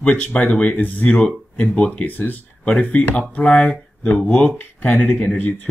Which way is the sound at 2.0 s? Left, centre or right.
Left.